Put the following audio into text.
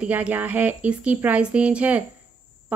दिया गया है। इसकी प्राइस रेंज है।